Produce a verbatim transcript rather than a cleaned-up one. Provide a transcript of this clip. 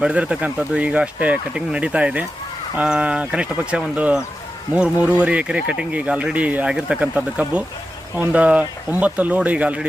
ಬೆಳೆದಿರ್ತಕ್ಕಂಥದ್ದು ಈಗ ಅಷ್ಟೇ ಕಟಿಂಗ್ ನಡೀತಾ ಇದೆ. ಆ, ಕನಿಷ್ಠ ಪಕ್ಷ ಒಂದು ಮೂರು ಮೂರುವರೆ ಎಕರೆ ಕಟಿಂಗ್ ಈಗ ಆಲ್ರೆಡಿ ಆಗಿರ್ತಕ್ಕಂಥದ್ದು. ಕಬ್ಬು ಒಂದು ಒಂಬತ್ತು ಲೋಡ್ ಈಗ ಆಲ್ರೆಡಿ.